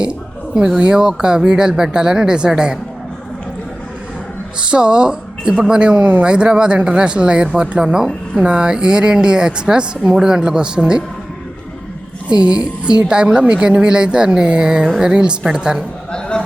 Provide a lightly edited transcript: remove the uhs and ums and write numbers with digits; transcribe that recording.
మీకు ఏ ఒక్క వీడియోలు పెట్టాలని డిసైడ్ అయ్యాను. సో ఇప్పుడు మనం హైదరాబాద్ ఇంటర్నేషనల్ ఎయిర్పోర్ట్లో ఉన్నాం. నా air India express 3 గంటలకు వస్తుంది. ఈ టైంలో మీకు ఎన్ని వీలైతే అన్ని రీల్స్ పెడతాను.